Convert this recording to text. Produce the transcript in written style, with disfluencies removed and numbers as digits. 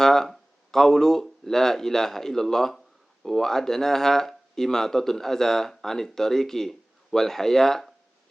Qawlu la ilaha illallah wa adnaha imatatun adza 'anit tariqi wal haya.